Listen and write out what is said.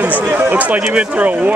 Looks like he went through a war.